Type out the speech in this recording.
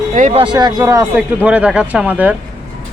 এই পাশে এক জোড়া আছে, একটু ধরে দেখাচ্ছে আমাদের।